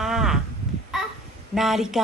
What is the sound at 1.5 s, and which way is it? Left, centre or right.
Speech, centre.